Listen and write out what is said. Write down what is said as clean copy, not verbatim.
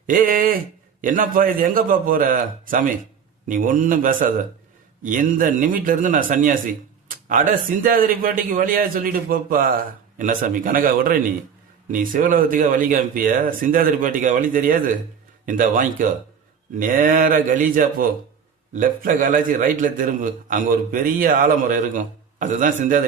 ஏ என்னப்பா இது, எங்கப்பா போற? சாமி நீ ஒன்றும் பேசாத, எந்த நிமிட்ல இருந்து நான் சன்னியாசி. அட சிந்தாதிரிப்பேட்டைக்கு வழியா சொல்லிட்டு போப்பா. என்ன சாமி கணக்கா விடுற நீ? நீ சிவலோகத்துக்கா வழி காமிப்பிய, சிந்தாதிரிப்பேட்டைக்கா வழி தெரியாது? இந்த வாங்கிக்கோ, நேராக கலீஜா போ, லெஃப்டில் கலாச்சி ரைட்டில் திரும்பு, அங்கே ஒரு பெரிய ஆலமரம் இருக்கும், அதுதான் சிந்தாதிரி.